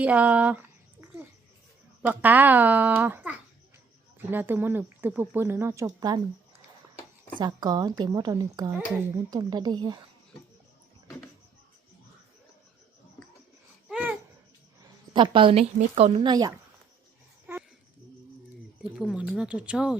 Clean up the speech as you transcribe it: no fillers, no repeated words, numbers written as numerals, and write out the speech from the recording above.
Os, puas qab os? Txiv no twb muab nws twb pub pub nws noj tsau plab nws xav kov ces muab rau nws kov ces yuav muab coj mus da dej thiab. Tag paws ne, me kaus nws noj yom. Twb pub mov nws noj tsaug tsaug.